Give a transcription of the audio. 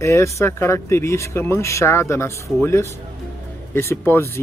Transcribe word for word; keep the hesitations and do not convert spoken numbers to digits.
Essa característica manchada nas folhas, esse pozinho.